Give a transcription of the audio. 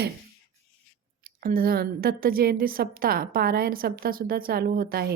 दत्त जयंती सप्ताह, पारायण सप्ताहसुद्धा चालू होत आहे.